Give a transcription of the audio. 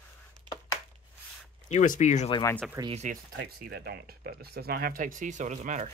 USB usually lines up pretty easy. It's the Type-C that don't, but this does not have Type-C, so it doesn't matter.